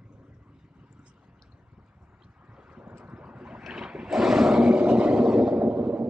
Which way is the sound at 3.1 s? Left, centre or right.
Right.